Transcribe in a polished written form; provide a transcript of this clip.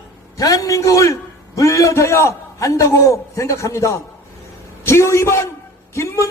대한민국을 물려줘야 한다고 생각합니다. 기호 2번 김문.